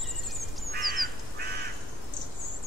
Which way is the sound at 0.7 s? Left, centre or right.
Right.